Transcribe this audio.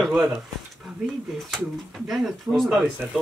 Gledat. Pa vidjet ću, daj otvori. Ostavi se to.